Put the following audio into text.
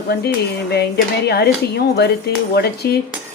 வந்து இந்த மாரி அரிசியும் வறுத்து உடச்சி.